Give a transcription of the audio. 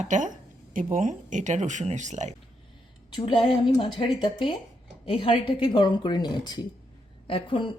আটা এবং এটা রসুনের স্লাইস। চুলায় আমি মাঝারি তাপে এই হাঁড়িটাকে গরম করে নিয়েছি। এখন